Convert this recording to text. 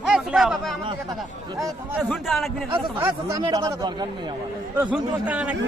ঝুনটা Anak. দরকার নেই আমার। ঝুনটা আনাক।